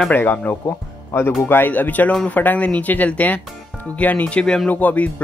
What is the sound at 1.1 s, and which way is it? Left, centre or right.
Speech, left.